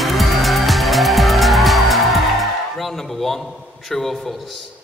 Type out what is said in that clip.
Round number 1, true or false?